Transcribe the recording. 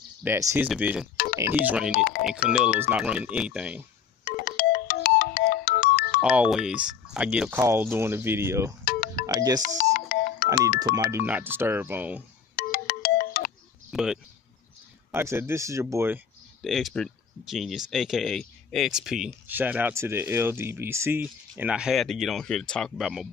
That's his division, and he's running it, and Canelo's not running anything. Always, I get a call during the video. I guess I need to put my do not disturb on. But like I said, this is your boy, the Expert Genius, aka XP. Shout out to the LDBC, and I had to get on here to talk about my